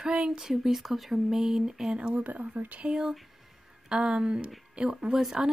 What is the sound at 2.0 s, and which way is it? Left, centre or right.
Speech, right.